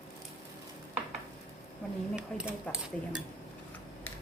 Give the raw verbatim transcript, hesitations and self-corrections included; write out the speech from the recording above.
วันนี้ไม่ค่อยได้ตัดเตียง